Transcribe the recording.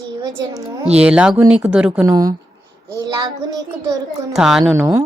జీవజలము ఎలాగు నీకు దొరుకును? ఎలాగు నీకు దొరుకును? తానును.